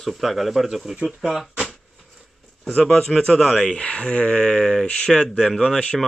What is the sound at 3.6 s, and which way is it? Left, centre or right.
Speech, left.